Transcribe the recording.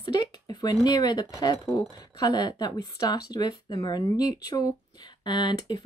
Acidic. If we're nearer the purple colour that we started with, then we're a neutral. And if